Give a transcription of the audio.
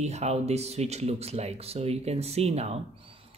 How this switch looks like. So you can see now.